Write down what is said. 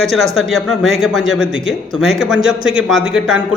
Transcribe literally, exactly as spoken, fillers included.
আছে রাস্তাটি আপনার মেহেকে পাঞ্জাবের দিকে। তো মেহেকে পাঞ্জাব থেকে বাঁ দিকে টার্ন।